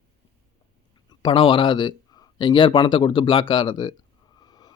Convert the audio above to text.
பணம் வராது, எங்கேயாவது பணத்தை கொடுத்து பிளாக் ஆகிறது.